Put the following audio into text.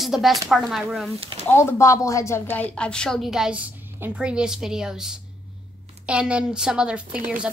This is the best part of my room. All the bobbleheads I've showed you guys in previous videos. And then some other figures up.